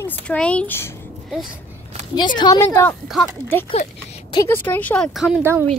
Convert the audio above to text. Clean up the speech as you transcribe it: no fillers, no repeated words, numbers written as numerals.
Strange. Just comment down. Take a screenshot. Comment down.